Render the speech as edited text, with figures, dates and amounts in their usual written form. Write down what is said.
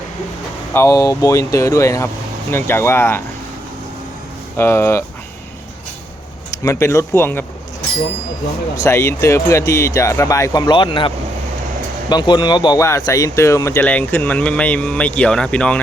เอาโบอินเตอร์ด้วยนะครับ เนื่องจากว่า มันเป็นรถพ่วงครับ สวมเอาสวมไปก่อน ใส่อินเตอร์เพื่อที่จะระบายความร้อนนะครับ บางคนเขาบอกว่าใส่อินเตอร์มันจะแรงขึ้นมันไม่เกี่ยวนะพี่น้องนะ